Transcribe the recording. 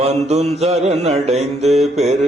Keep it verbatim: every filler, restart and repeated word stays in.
வந்துன் சரணடைந்து பெரு.